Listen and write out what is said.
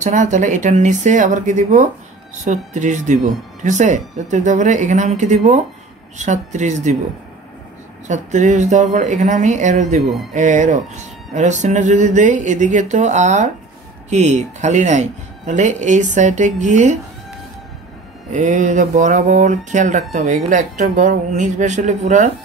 না, তাহলে এটার নিচে আবার কি দিব? 36 দিব, ঠিক আছে? 36 দেওয়ার পরে এখানে আমি কি দিব? 37 দিব। 37 দেওয়ার পর এখানে আমি এরো দিব, এরো চিহ্ন যদি দেই, এদিকে তো আর কি খালি নাই, তাহলে এই সাইডে গিয়ে বরাবর খেয়াল রাখতে হবে। এগুলো একটা বড় 19 বেশ হলে পুরা।